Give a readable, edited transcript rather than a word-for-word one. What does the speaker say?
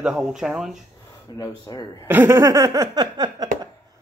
The whole challenge? No, sir.